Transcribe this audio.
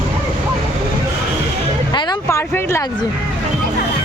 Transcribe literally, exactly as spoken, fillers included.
একদম পারফেক্ট লাগছে।